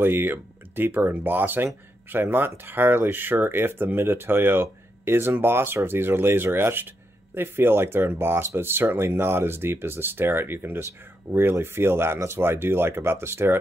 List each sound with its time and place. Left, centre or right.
0.0 s speech: right